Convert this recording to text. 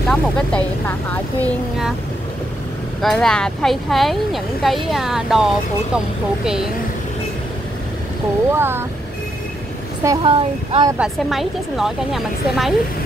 Có một cái tiệm mà họ chuyên gọi là thay thế những cái đồ phụ tùng phụ kiện của xe hơi và xe máy chứ, xin lỗi cả nhà mình, xe máy.